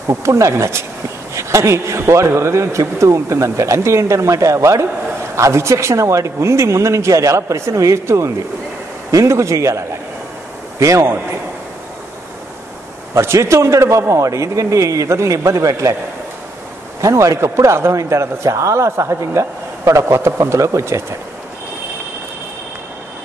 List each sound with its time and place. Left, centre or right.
0.1 s a man's voice: right
13.1 s a man's voice: right
17.0 s a man's voice: right